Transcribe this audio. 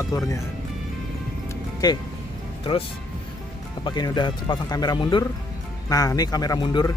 Aturnya. Oke, terus apakah ini udah terpasang kamera mundur? Nah, ini kamera mundur.